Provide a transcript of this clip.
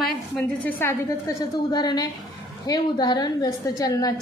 आहे. म्हणजेच हे साहजिकच कशाचं उदाहरण आहे? हे उदाहरण व्यस्त चलनाचे.